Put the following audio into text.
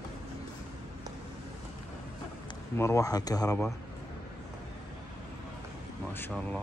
مروحة كهرباء ما شاء الله.